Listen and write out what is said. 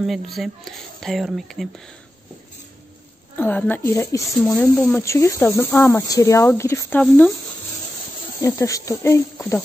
Медузем, тайёр мекунем. Ладно, ира исмонем. Бо ма чӣ гирифта будам? А, материал гирифта будам. Это что? Эй, куда?